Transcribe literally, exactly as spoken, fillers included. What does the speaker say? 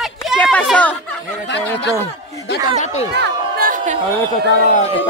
¿Qué pasó? Mire todo esto. Todo esto estaba...